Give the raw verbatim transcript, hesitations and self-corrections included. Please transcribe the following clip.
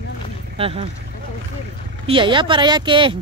Ajá. ¿Y allá para allá qué es?